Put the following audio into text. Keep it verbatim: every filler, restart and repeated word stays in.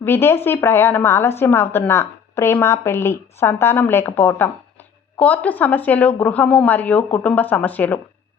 విదేశీ ప్రయాణం ఆలస్యం అవుతున్న, ప్రేమ, పెళ్ళి, సంతానం లేకపోవటం, కోర్టు సమస్యలు, గృహము మరియు కుటుంబ సమస్యలు.